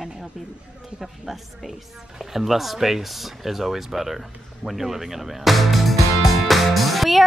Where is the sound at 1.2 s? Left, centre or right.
Centre.